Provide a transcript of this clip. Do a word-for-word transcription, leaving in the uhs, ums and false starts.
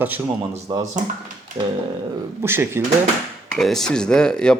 Kaçırmamanız lazım. E, bu şekilde e, siz de yap.